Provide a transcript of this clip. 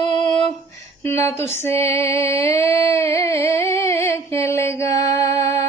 να τους έλεγα.